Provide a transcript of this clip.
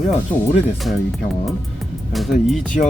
좀 오래됐어요, 이 병원. 그래서 이 지역.